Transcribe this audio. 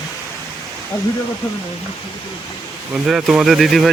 আর video করতে হবে না। বন্ধুরা, তোমাদের দিদিভাই।